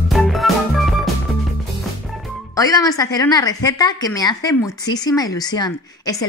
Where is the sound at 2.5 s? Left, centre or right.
Centre.